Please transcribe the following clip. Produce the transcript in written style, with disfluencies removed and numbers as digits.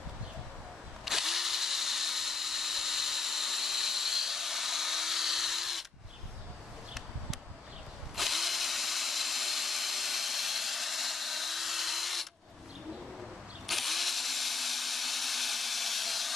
(no speech)